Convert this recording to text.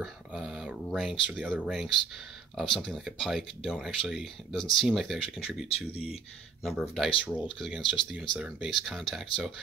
Ranks or the other ranks of something like a pike don't actually, doesn't seem like they actually contribute to the number of dice rolled, because again, it's just the units that are in base contact. So